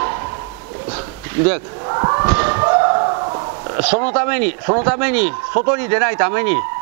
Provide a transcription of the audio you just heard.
で、そのために、外に出ないために。